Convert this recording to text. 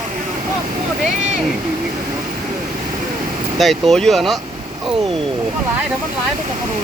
ได้ตัวเยอะเนาะโอ้ มันหลายถ้ามันหลายมันก็กระโดด